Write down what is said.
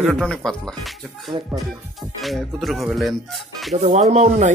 অনেক পাতলা, অনেক পাতলা। কতটুকু হবে লেন্থ? এটাতে ওয়াল মাউন্ট নাই।